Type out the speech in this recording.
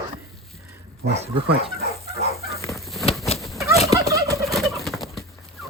Ось, виходь.